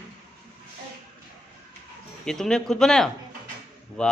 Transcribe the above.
ये तुमने खुद बनाया? वाह।